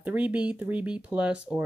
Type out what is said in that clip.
3B, 3B plus, or